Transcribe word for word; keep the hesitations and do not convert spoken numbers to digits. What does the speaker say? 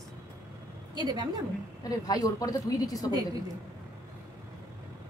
কে দেবে? আমি দেবো। আরে ভাই, ওর পরে তো তুই দিচ্ছিস তখন থেকে। দে, তুই দে।